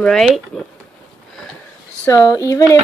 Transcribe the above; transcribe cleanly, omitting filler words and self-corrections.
Right? So even if